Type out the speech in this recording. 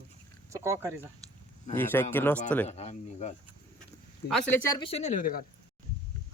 चकवाकारीचा. 1 kilo असतले. असले चार पिशवी नेले होते काल.